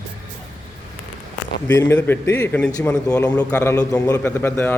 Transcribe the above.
దీని మీద పెట్టి ఇక్కడ నుంచి మనకి దూలంలో కర్రలు, దొంగలు పెద్ద పెద్ద.